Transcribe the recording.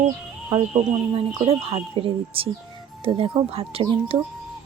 অল্প পরিমাণে করে ভাত বেড়ে দিচ্ছি। তো দেখো ভাতটা কিন্তু।